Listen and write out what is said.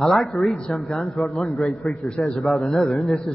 I like to read sometimes what one great preacher says about another, and this is